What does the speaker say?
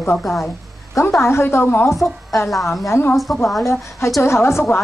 國界。咁但係去到我幅男人我幅畫咧，係最後一幅畫。